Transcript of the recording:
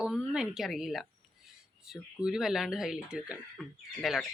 ഒന്നും എനിക്കറിയില്ല. കുരു വല്ലാണ്ട് ഹൈലൈറ്റ് നിൽക്കണം. എന്തായാലും.